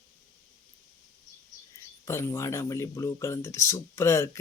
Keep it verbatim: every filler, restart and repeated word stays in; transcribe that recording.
பாருங்கள், வாடாமல்லி ப்ளூ கலந்துட்டு சூப்பராக இருக்குது.